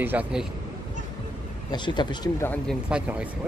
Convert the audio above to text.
Ich das nicht. Das steht da bestimmt da an den Seiten, oder?